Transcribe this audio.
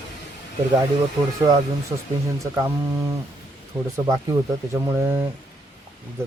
तर गाडीवर थोडंसं अजून सस्पेन्शनचं काम थोडंसं बाकी होतं, त्याच्यामुळे.